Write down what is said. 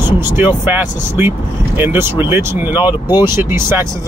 Who's still fast asleep in this religion and all the bullshit these Saxons.